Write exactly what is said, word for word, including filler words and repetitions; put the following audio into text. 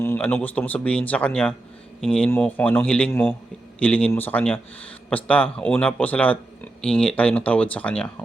Anong gusto mo sabihin sa kanya, hingiin mo kung anong hiling mo, hilingin mo sa kanya. Basta, una po sa lahat, hingi tayo ng tawad sa kanya.